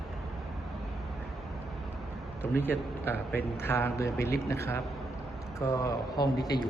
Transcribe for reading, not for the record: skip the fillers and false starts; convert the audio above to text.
ตรงนี้จะเป็นทางเดินไปลิฟต์นะครับ ก็ห้องนี้จะอยู่